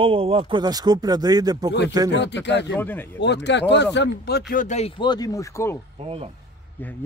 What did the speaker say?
Ovo ovako da skuplja, da ide po kontejneru. To ti kažem, od kako sam počeo da ih vodim u školu. Hodam.